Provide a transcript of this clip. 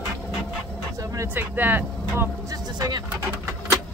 So I'm going to take that off just a second.